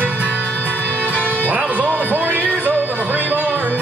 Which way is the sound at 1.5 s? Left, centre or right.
Right.